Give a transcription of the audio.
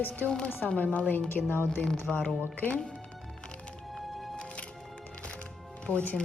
Костюми, саме маленькі на 1-2 роки. Потім